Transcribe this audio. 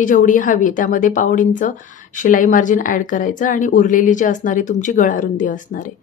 जेवढी हवी त्यामध्ये 0.75 इंच शिलाई मार्जिन ॲड करायचं आणि उरलेली जी असणारी तुमची गळा रुंदी असणार आहे.